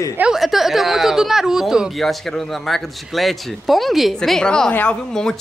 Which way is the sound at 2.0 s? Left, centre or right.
Centre.